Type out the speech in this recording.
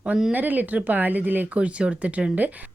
1.5 litre പാൽ ഇതിലേക്ക് ഒഴിച്ചു കൊടുത്തിട്ടുണ്ട്.